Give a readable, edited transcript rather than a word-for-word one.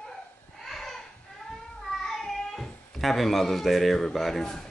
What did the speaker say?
Happy Mother's Day to everybody.